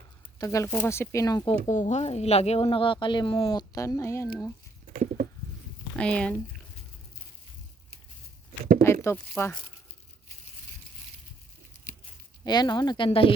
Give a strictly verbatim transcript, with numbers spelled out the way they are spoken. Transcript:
Tagal ko kasi pinangkukuha eh. Lagi ako nakakalimutan. Ayan oh. Ayan. Ito pa. Ayan oh, nagkanda.